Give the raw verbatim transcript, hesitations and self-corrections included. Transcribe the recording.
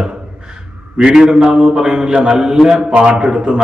Video ഇടണ്ടെന്ന് പറയുന്നില്ല, നല്ല പാട്ടെടുത്ത്.